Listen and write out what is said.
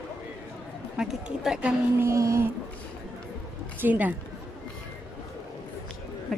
Makikita kami ni Gina.